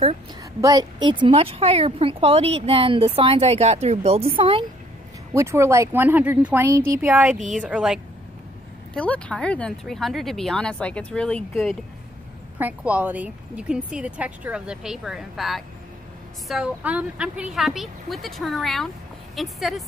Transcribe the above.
But it's much higher print quality than the signs I got through BuildASign, which were like 120 DPI. These are like, they look higher than 300 to be honest. Like, it's really good print quality. You can see the texture of the paper, in fact. So I'm pretty happy with the turnaround. Instead of